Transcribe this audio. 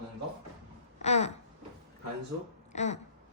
거? 응. 간수? 응.